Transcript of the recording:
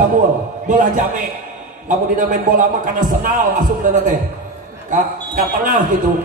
Jamul, bola jame. Lamun dina main bola mah kana senal asupna teh. Ka tengah gitu.